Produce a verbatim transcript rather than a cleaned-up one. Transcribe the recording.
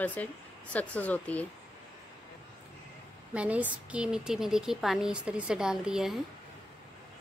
Percent success होती है। मैंने इसकी मिट्टी में देखिए पानी इस तरह से डाल दिया है।